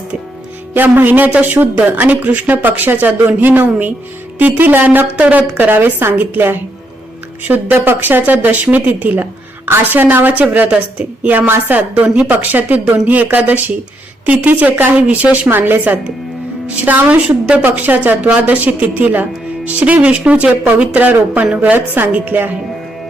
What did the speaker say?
या महिन्याच्या शुद्ध आणि कृष्ण पक्षाच्या दोन्ही नवमी तिथीला नक्तव्रत करावे सांगितले आहे. शुद्ध पक्षाच्या दशमी तिथीला आशा नावाचे व्रत असते. या मासात दोन्ही पक्षातील दोन्ही एकादशी तिथीचे काही विशेष मानले जाते. श्रावण शुद्ध पक्षाच्या द्वादशी तिथीला श्री विष्णूचे पवित्रारोपण व्रत सांगितले आहे.